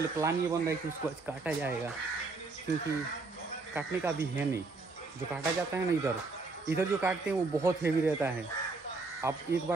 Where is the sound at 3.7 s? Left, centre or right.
Centre.